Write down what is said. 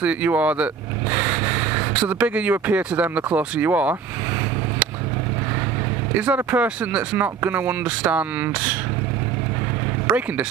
You are that. So the bigger you appear to them, the closer you are. Is that a person that's not going to understand braking distance?